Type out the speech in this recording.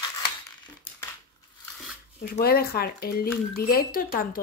Os voy a dejar el link directo tanto